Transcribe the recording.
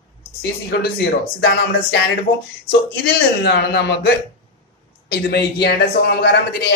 C is equal to 0. ഇതാണ് നമ്മുടെ standard form. So ഇതിൽ നിന്നാണ് നമുക്ക് ഇത് മേക്ക് ചെയ്യേണ്ടത്. സോ നമുക്കറിയാം ഇതിന്.